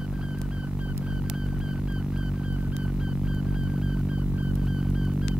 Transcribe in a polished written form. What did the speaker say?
(no speech)